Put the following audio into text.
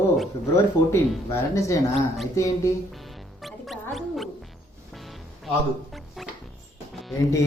ఓ, ఫిబ్రవరి 14 Valentine's డేనా? అయితే ఏంటి? అది కాదు. ఆగు, ఏంటి?